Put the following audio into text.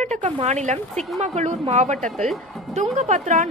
கர்நாடக மாநிலம் சிக்மகளூர் மாவட்டத்தில் துங்கபத்ரா